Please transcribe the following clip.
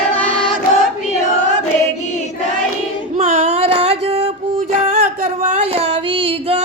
ગોપીઓ ભેગી થઈ. મહારાજ પૂજા કરવા આવી.